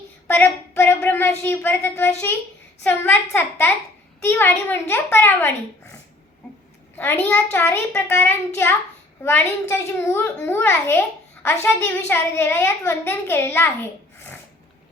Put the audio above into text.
परब्रह्माशी, परतत्वाशी संवाद साधतात, ती वाणी म्हणजे परावाणी. आणि या चारही प्रकारांच्या वाणींच्या जी मूळ मूळ आहे, अशा देवी शारदेला यात वंदन केलेलं आहे.